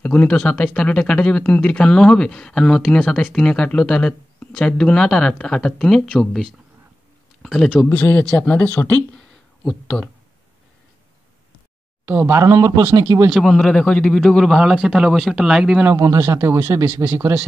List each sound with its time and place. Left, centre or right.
0.0 s speech: centre
7.4 s speech: centre
7.7 s speech: centre
9.1 s a sound: centre
12.1 s speech: right
12.4 s speech: right
13.3 s speech: centre
14.2 s a man's voice: centre
16.0 s speech: right